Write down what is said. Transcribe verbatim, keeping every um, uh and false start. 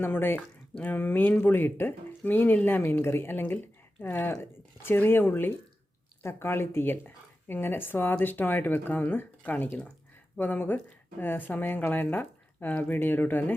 നമ്മുടെ മീൻ പുളിയിട്ട് മീനില്ലാ മീൻ കറി അല്ലെങ്കിൽ ചെറിയ ഉള്ളി തക്കാളി തീയൽ എങ്ങനെ സ്വാദിഷ്ടമായിട്ട് വെക്കാമെന്ന് കാണിക്കുന്നു. അപ്പോൾ നമുക്ക് സമയം കളയേണ്ട, വീഡിയോയിലോട്ട് തന്നെ.